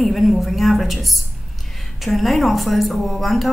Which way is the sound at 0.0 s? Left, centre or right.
Centre.